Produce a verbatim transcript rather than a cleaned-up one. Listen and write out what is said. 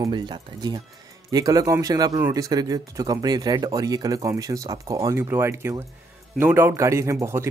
को मिल जाता है। जी हाँ, ये कलर कॉम्बिनेशन अगर आप लोग नोटिस करेंगे तो जो कंपनी रेड और ये कलर कॉम्बिनेशन आपको all new provide किए हुए हैं। नो डाउट गाड़ी देखने में बहुत ही।